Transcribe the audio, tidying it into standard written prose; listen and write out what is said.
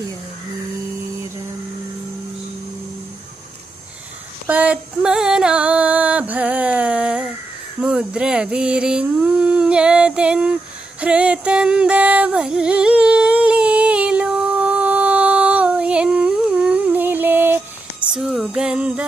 നേരം. പത്മനാഭ മുദ്ര വിരിഞ്ഞതെൻ ഹൃതന്തവല്ലിയിലോ എന്നിലെ സുഗന്ധ.